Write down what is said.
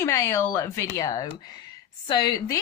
Mail video. So